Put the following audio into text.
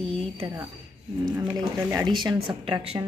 ಈ ಥರ. ಆಮೇಲೆ ಇದರಲ್ಲಿ ಅಡಿಷನ್, ಸಬ್ಟ್ರಾಕ್ಷನ್.